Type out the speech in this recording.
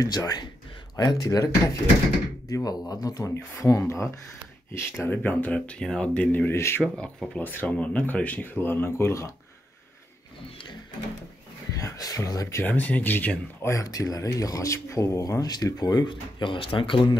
Joy. Oyoq tillari kafe, divanlar однотонный fonda, eshiklari bu yon tarafda yana отдельный bir eshik bor, akvaplastik ramlardan, коричневый xillardan qo'yilgan. Bismillah deb kiramiz, yana kirgan oyoq tillari yog'och pol bo'lgan, shtilpoy yog'ochdan qilingan.